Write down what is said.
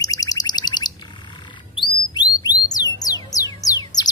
(no speech)